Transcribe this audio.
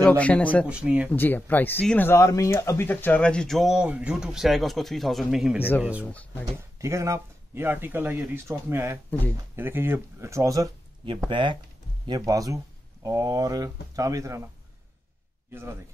Option है sir, कुछ नहीं है जी। प्राइस 3000 में ये अभी तक चल रहा है जी, जो यूट्यूब से आएगा उसको 3000 में ही मिलेगा ये सूट। ठीक है जनाब, ये आर्टिकल है, ये रीस्टॉक में आया है जी। ये देखिए, ये ट्राउजर, ये बैक, ये बाजू और चाबी तरह ये जरा देखिए।